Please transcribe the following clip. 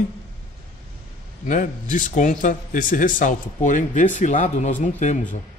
Né, desconta esse ressalto. Porém, desse lado nós não temos, ó.